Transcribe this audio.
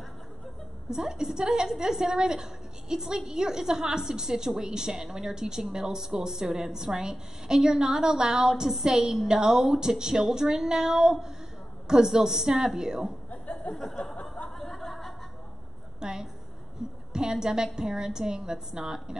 Did I say the right thing? It's like it's a hostage situation when you're teaching middle school students, right? And you're not allowed to say no to children now because they'll stab you. Right? Pandemic parenting, that's not, you know.